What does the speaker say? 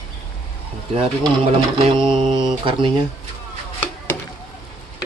Tingnan natin kung malambot na yung karne niya.